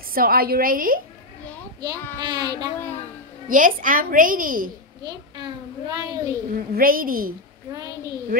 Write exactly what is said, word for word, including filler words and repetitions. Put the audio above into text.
So are you ready? Yes, I am. Yes, I'm ready. Yes, I'm ready. Ready. Ready.